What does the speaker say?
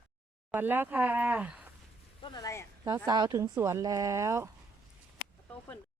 สวนแล้วค่ะ ต้นอะไรอ่ะ สาวๆถึงสวนแล้ว โตขึ้น